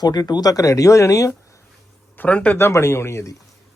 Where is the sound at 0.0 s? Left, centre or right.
Left.